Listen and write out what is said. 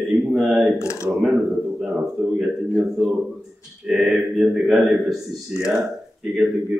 Ήμουνα υποχρεωμένος να το κάνω αυτό, γιατί νιώθω μια μεγάλη ευαισθησία και για τον κύριο.